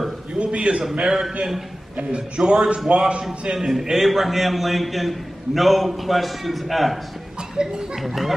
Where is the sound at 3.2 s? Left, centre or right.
Centre.